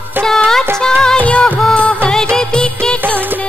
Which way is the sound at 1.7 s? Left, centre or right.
Centre.